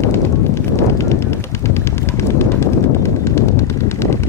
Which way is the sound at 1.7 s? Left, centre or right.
Left.